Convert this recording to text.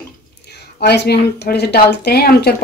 और इसमें हम थोड़े से डालते हैं अमचूर।